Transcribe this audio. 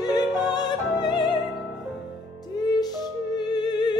Die.